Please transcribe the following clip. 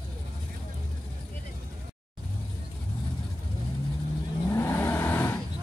(no speech)